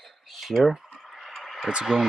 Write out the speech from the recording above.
Here, it's going